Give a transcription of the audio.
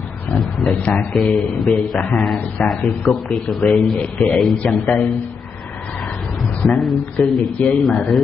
ដោយសារគេវាយប្រហារ ដោយសារគេគប់គេកវែងគេអីអញ្ចឹងទៅ ហ្នឹងគឺនិយាយមក។